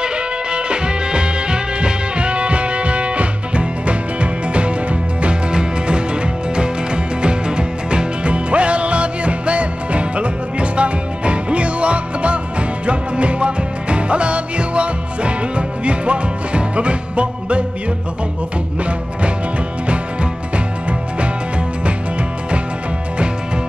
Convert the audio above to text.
Well, I love you, baby, I love your style. When you walk about, you drive me wild. I love you once and I love you twice. A big bum, baby, you're awful now.